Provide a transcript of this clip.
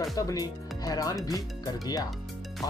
करतब ने हैरान भी कर दिया।